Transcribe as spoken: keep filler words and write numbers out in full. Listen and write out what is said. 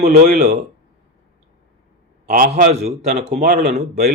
లోయలో ఆహాజు తన కుమారులను బయలు.